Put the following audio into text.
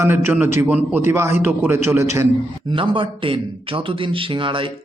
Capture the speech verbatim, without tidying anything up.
জন্য জীবন অতিবাহিত করে চলেছেন। নাম্বার টেন, যতদিন সিঙাড়ায়।